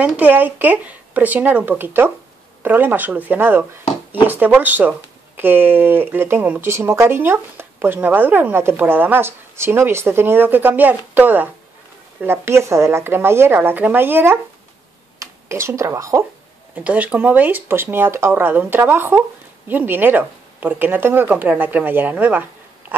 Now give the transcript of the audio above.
Hay que presionar un poquito. Problema solucionado. Y este bolso, que le tengo muchísimo cariño, pues me va a durar una temporada más. Si no hubiese tenido que cambiar toda la pieza de la cremallera o la cremallera, que es un trabajo. Entonces, como veis, pues me ha ahorrado un trabajo y un dinero, porque no tengo que comprar una cremallera nueva.